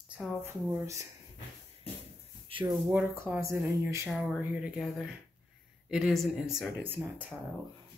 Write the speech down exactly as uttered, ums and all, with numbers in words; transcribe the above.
Tile floors. Your water closet and your shower are here together. It is an insert, it's not tiled.